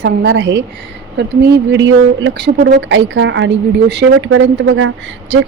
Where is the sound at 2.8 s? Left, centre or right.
Right.